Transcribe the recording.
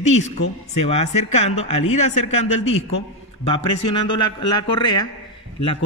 Disco se va acercando, al ir acercando el disco, va presionando la correa.